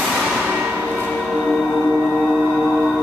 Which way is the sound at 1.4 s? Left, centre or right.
Centre.